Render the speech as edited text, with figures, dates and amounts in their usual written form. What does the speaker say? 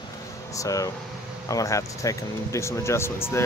So I'm gonna have to take and do some adjustments there.